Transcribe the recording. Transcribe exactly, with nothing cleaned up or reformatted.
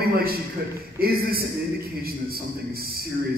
Like she could. Is this an indication that something is serious?